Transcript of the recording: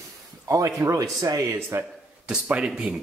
All I can really say is that despite it being